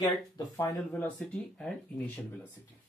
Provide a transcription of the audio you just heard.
Get the final velocity and initial velocity.